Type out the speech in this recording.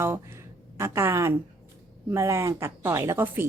อาการ แมลงกัดต่อยแล้วก็ฝี